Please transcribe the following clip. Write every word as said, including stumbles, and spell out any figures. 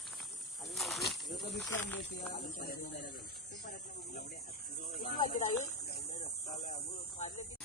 किती वाजले ताई?